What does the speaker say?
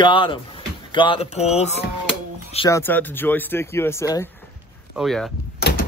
Got him. Got the poles. Shouts out to Joystick USA. Oh yeah.